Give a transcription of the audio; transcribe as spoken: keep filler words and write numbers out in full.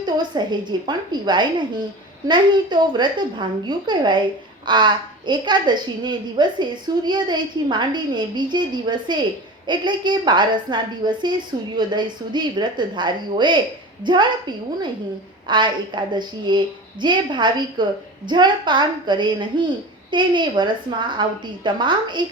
તો સહેજે પણ પીવાય નહીં, નહીં તો વ્રત ભાંગ્યું કહેવાય. આ એકાદશીને દિવસે સૂર્યોદયથી માંડીને બીજે દિવસે એટલે કે બારસના દિવસે સૂર્યોદય સુધી વ્રતધારીઓએ જળ પીવું નહીં. આ એકાદશીએ જે ભાવિક જળપાન કરે નહીં તેને વરસમાં આવતી તમામ.